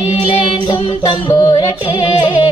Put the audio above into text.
ലേന്തും തമ്പുരട്ടെ.